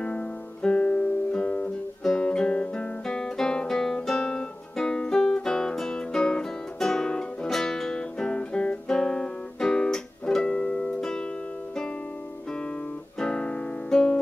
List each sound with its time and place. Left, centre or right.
0.0 s guitar: centre
13.2 s music: centre